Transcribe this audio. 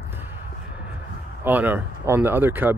On the other Cub,